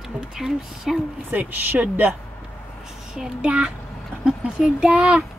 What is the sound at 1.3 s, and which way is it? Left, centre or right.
Speech, right.